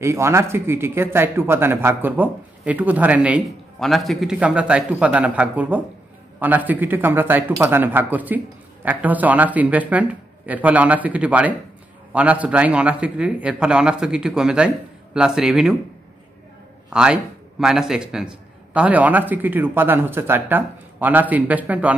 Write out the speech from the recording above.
এই অনার্স ইকুইটিকে চারটি উপাদানে ভাগ করব। এটুকু ধরেন নেই, অনার্স ইকুইটিকে আমরা চারটি উপাদানে ভাগ করব। অনার্স ইকুইটিকে আমরা চারটি উপাদানে ভাগ করছি। একটা হচ্ছে অনার্স ইনভেস্টমেন্ট, এর ফলে অনার্স ইকুইটি বাড়ে। Honours drawing honours equity, এর ফলে অনার্স ইকুইটি কমে যায়, প্লাস রেভিনিউ, আয় মাইনাস এক্সপেন্স। তাহলে অনার্স ইকুইটির উপাদান হচ্ছে চারটা: অনার্স ইনভেস্টমেন্ট।